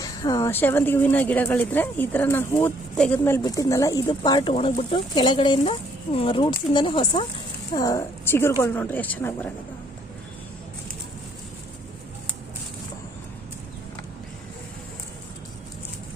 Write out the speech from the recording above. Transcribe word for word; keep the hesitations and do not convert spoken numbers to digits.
ಸೇವಂತಿಗೆ ಹೂವಿನ ಗಿಡಗಳಿದ್ರೆ ಈ ಥರ ನಾನು ಹೂ ತೆಗೆದ್ಮೇಲೆ ಬಿಟ್ಟಿದ್ನಲ್ಲ, ಇದು ಪಾರ್ಟ್ ಒಣಗ್ಬಿಟ್ಟು ಕೆಳಗಡೆಯಿಂದ ರೂಟ್ಸಿಂದನೇ ಹೊಸ ಚಿಗುರುಗಳು ನೋಡ್ರಿ ಎಷ್ಟು ಚೆನ್ನಾಗಿ ಬರಾಕತ್ತಾವ ಅಂತ.